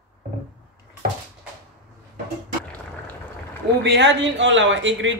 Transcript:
We'll be adding all our ingredients.